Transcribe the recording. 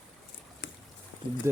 Тут.